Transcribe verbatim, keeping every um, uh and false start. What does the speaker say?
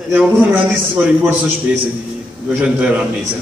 Abbiamo pure un grandissimo rimborso spese di duecento euro al mese.